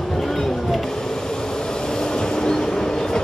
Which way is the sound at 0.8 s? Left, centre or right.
Left.